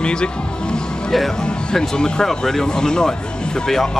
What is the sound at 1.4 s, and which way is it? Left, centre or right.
Speech, centre.